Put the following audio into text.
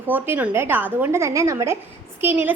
14 ഉണ്ട് കേട്ടോ. അതുകൊണ്ട് തന്നെ നമ്മുടെ സ്കിന്നിൽ